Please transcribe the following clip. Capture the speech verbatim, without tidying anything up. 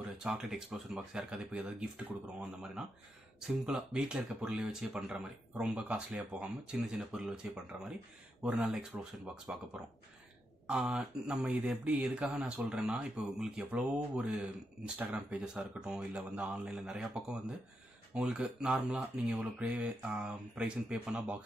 ஒரு chocolate explosion box யாருக்காவது இப்போ ஏதாவது கிஃப்ட் கொடுக்குறோம் அந்த மாதிரினா சிம்பிளாக வீட்டில் இருக்க பொருளை வச்சே பண்ணுற மாதிரி, ரொம்ப காஸ்ட்லியாக போகாமல் சின்ன சின்ன பொருள் வச்சே பண்ணுற மாதிரி ஒரு நல்ல எக்ஸ்ப்ளோஷன் பாக்ஸ் பார்க்க போகிறோம். நம்ம இது எப்படி எதுக்காக நான் சொல்கிறேன்னா, இப்போ உங்களுக்கு எவ்வளவோ ஒரு இன்ஸ்டாகிராம் பேஜஸாக இருக்கட்டும், இல்லை வந்து ஆன்லைனில் நிறையா பக்கம் வந்து உங்களுக்கு நார்மலாக நீங்கள் இவ்வளோ ப்ரே ப்ரைஸ்ன்னு பே பண்ணால் பாக்ஸ்.